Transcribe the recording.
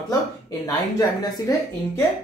मतलब ये 9 जो एमिनो एसिड है इनके।